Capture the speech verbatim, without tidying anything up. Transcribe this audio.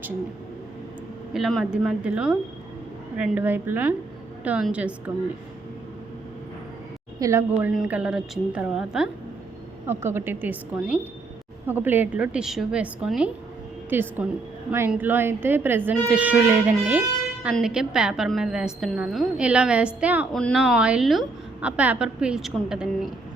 వచ్చింది. ఇలా మధ్య మధ్యలో రెండు వైపులా టర్న్ చేసుకోండి. ఇలా గోల్డెన్ కలర్ వచ్చిన తర్వాత ఒక్కొక్కటి తీసుకొని ఒక ప్లేట్లో టిష్యూ వేసుకొని తీసుకోండి. మా ఇంట్లో అయితే ప్రజెంట్ టిష్యూ లేదండి, అందుకే పేపర్ మీద వేస్తున్నాను. ఇలా వేస్తే ఉన్న ఆయిల్ ఆ పేపర్ పీల్చుకుంటుందండి.